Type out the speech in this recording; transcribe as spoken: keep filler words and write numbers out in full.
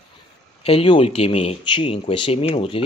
E gli ultimi cinque sei minuti.